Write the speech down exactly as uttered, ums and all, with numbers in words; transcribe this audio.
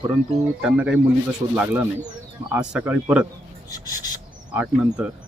परंतु त्यांना काही मुलीचा शोध लागला नाही. मग आज सकाळी परत आठ नंतर.